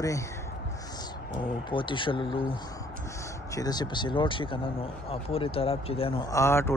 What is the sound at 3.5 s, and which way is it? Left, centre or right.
Speech, centre.